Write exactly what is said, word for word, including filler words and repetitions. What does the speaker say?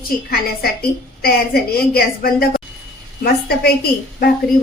खाण्यासाठी तयार झाली आहे. गॅस बंद. मस्तपैकी भाकरी.